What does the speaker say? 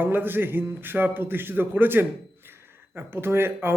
বাংলাদেশে হিংসা প্রতিষ্ঠিত করেছেন। প্রথমে।